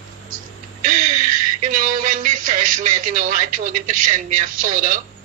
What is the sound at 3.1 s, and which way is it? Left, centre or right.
Speech, right.